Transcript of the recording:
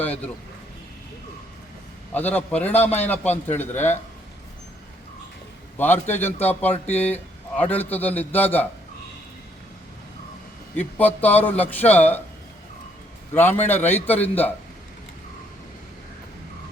ಇದ್ರು. ಅದರ ಪರಿಣಾಮ ಏನಪ್ಪ ಅಂತ ಹೇಳಿದರೆ, ಭಾರತೀಯ ಜನತಾ ಪಾರ್ಟಿ ಆಡಳಿತದಲ್ಲಿದ್ದಾಗ 26 ಲಕ್ಷ ಗ್ರಾಮೀಣ ರೈತರಿಂದ.